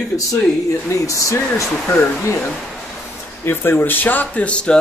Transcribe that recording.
You can see it needs serious repair again. If they would have shot this stuff.